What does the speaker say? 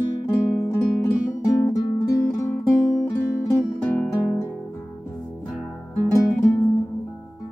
(no speech)